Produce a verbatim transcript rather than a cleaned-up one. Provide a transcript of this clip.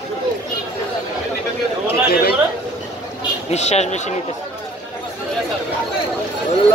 নিঃশ্বাস বেশি নিতেছে।